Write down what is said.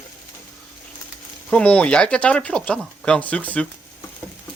그럼 뭐 얇게 자를 필요 없잖아. 그냥 쓱쓱.